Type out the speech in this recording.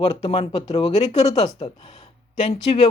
वर्तमानपत्र वगैरे करत असतात. त्यांची.